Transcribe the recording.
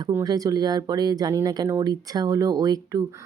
ঠাকুরমশাই চলে যাওয়ার পরে জানি না কেন ওর ইচ্ছা হলো ও একটু।